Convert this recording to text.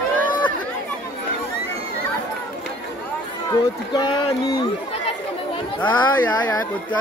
Goduka. Hayi, hayi, hayi, goduka.